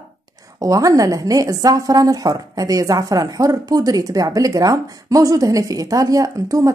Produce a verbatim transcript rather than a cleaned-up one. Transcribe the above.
وعندنا لهنا الزعفران الحر، هذا زعفران حر بودر يتباع بالجرام، موجود هنا في إيطاليا. انتوما.